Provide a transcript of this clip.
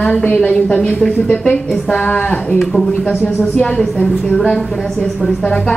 Del Ayuntamiento de Jiutepec está Comunicación Social, está Enrique Durán, gracias por estar acá.